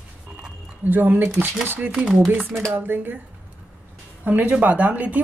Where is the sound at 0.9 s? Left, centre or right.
Right.